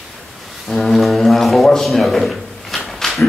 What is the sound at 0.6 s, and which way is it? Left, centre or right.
Music, centre.